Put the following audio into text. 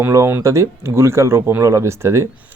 ఉంటుంది, గుళికల రూపంలో లభిస్తుంది.